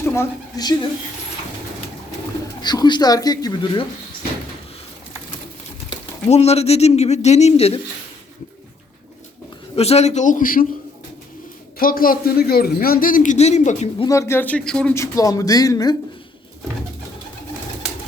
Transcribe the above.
İhtimal dişidir. Şu kuş da erkek gibi duruyor. Bunları dediğim gibi deneyeyim dedim. Özellikle o kuşun takla attığını gördüm. Yani dedim ki deneyeyim bakayım. Bunlar gerçek Çorum çıplağı mı değil mi?